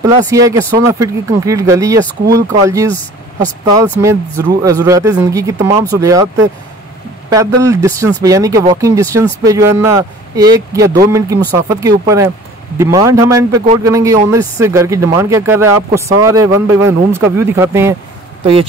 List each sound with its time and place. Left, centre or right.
0.0 s speech: centre
18.4 s speech: right